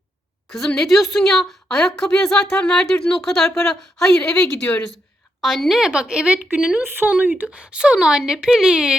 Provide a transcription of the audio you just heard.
Kızım ne diyorsun ya? Ayakkabıya zaten verdirdin o kadar para. Hayır, eve gidiyoruz. Anne bak, evet gününün sonuydu. Sonu anne, please.